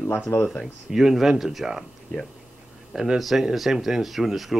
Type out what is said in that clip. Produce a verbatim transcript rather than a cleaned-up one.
Lots of other things. You invent a job. Yeah. And the same, the same thing is true in the school.